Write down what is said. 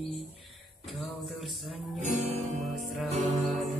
Kau tersenyum mesra.